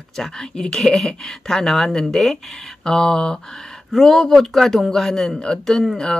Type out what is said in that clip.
자, 이렇게 다 나왔는데 로봇과 동거하는 어떤